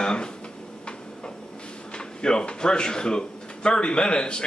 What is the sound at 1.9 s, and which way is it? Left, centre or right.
Speech, left.